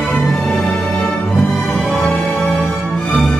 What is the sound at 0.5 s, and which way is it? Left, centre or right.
Music, centre.